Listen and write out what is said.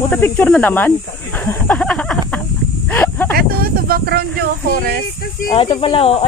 Puta, picture na naman. Ito background nyo, forest. Ah, ito pala oh.